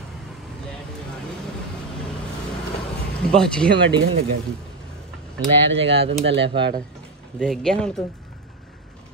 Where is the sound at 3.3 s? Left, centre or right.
Centre.